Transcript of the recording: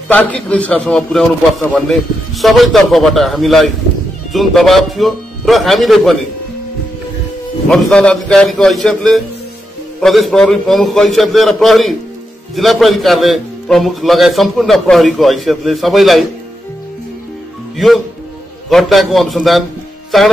तार्किक निष्कर्षमा पुर्याउनु पर्छ भन्ने सबैतर्फबाट हामीलाई जुन दबाव थियो र हामीले पनि अनुसन्धान अधिकारीको हैसियतले, प्रदेश प्रहरी प्रमुखको हैसियतले र प्रहरी जिल्ला प्रहरी कार्यालय प्रमुख लगायत सम्पूर्ण प्रहरीको हैसियतले सबैलाई यो घटनाको अनुसन्धान चाँडो।